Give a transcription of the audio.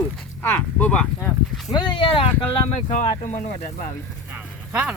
હા બોબા. હા. મને યાર આ કલામાં ખાવા આ તો મને વધારે ભાવી. હા.